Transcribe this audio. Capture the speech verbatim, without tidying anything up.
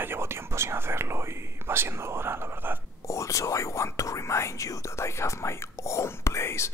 Llevo tiempo sin hacerlo y va siendo hora, la verdad. Also, I want to remind you that I have my own place.